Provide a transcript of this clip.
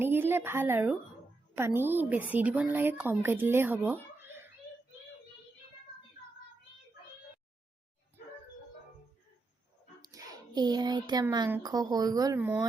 দিলে ভাল আৰু পানী বেছি দিব নালাগে, কমকৈ দিলেই হ'ব। এয়া এতিয়া মাংস হৈ গ'ল। মই।